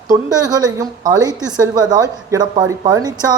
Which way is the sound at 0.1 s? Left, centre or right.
Centre.